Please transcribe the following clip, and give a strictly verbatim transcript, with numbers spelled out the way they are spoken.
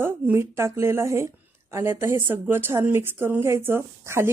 मीठ टाकलेलं आहे आणि आता हे सगळं छान मिक्स करून घ्यायचं. खाली.